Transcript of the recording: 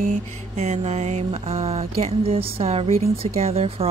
And I'm getting this reading together for